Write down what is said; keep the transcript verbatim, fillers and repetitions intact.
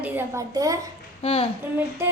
பாட்டு. ஆ. அப்புறமேட்டு.